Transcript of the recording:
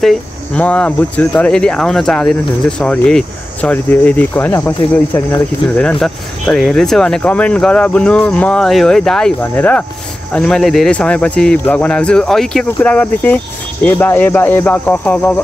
चाहिँ म बुझ्छु, तर यदि आउन चाहँदैन भने चाहिँ सरी है, सरी। त्यो यदि होइन कसैको इच्छा बिना त खिच्नु हुँदैन नि त। तर हेर्दैछु भने कमेन्ट गर बुनु म यो है दाई भनेर। अनि मैले धेरै समयपछि भ्लग बनाएको छु। अघि के को कुरा गर्दै थिएँ? ए बा ए बा ए बा क ख ग।